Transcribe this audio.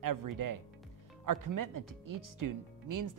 every day. Our commitment to each student means